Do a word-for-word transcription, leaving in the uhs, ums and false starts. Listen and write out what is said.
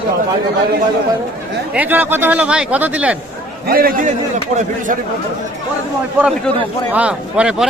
এই জোড়া কত হলো ভাই, কত দিলেন? হ্যাঁ, পরে পরে।